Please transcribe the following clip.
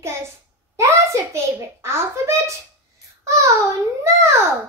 Because that's your favorite alphabet? Oh no!